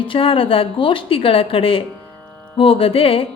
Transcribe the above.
ವಿಚಾರದ ಗೋಷ್ಠಿಗಳ ಕಡೆ ಹೋಗದೆ.